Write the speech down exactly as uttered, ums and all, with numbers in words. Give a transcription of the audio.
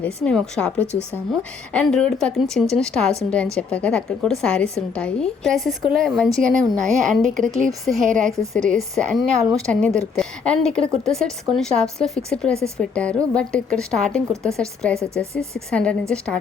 అనేసి మేము ఒక షాప్లో చూసాము. అండ్ రోడ్ పక్కన చిన్న చిన్న స్టాల్స్ ఉంటాయని చెప్పా కదా, అక్కడ కూడా శారీస్ ఉంటాయి. ప్రైసెస్ కూడా మంచిగానే ఉన్నాయి. అండ్ ఇక్కడ clips, hair accessories అన్ని ఆల్మోస్ట్ అన్ని దొరుకుతాయి. అండ్ ఇక్కడ కుర్తా సెట్స్ కొన్ని షాప్స్లో ఫిక్స్డ్ ప్రైసెస్ పెట్టారు. బట్ ఇక్కడ starting kurta sets price వచ్చేసి సిక్స్ హండ్రెడ్ నుంచి స్టార్ట్.